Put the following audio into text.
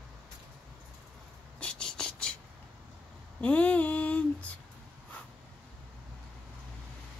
Inch.